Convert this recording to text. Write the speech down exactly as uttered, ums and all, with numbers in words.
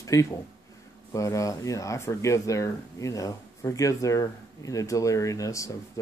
People. But, uh, you know, I forgive their, you know, forgive their, you know, deliriousness of